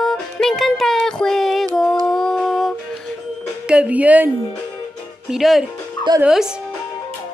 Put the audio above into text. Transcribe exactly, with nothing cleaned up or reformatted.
Me encanta el juego. ¡Qué bien! Mirad, todos.